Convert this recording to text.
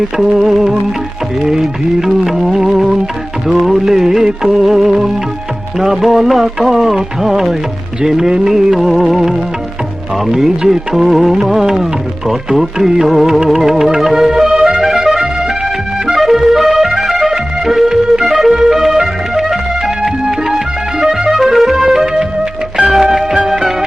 কোন এই ভীরু মন দোলে কোন, না বলা কথায় জেনে নিও আমি যে তোমার কত প্রিয়।